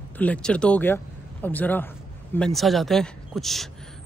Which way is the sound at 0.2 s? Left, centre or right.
Centre.